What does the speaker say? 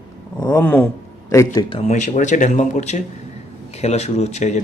ও আম্মু, এই তো আম্মু এসে পড়েছে, ডান বাম করছে, খেলা শুরু হচ্ছে। এই যে।